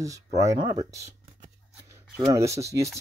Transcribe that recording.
Brian Roberts. So remember, this is used.